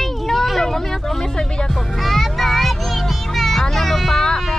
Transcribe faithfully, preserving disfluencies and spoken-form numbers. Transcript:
Umi Umi soy bijako. Ano lupa.